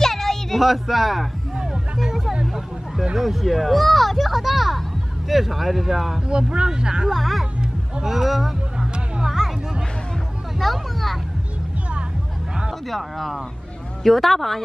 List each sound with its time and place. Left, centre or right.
0.0 s a sound: centre
0.6 s speech: centre
1.6 s music: centre
3.2 s speech: centre
6.2 s speech: right
7.1 s speech: centre
9.2 s music: centre
10.6 s a sound: centre
12.8 s speech: centre